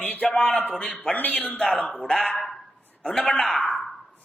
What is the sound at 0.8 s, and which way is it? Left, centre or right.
Speech, centre.